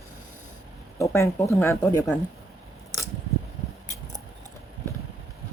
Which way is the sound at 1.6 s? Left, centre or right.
Centre.